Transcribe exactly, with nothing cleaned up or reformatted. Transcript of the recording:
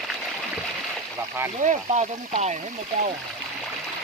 สะพาน เฮ้ยปลาตัวมันตายให้มาเจ้า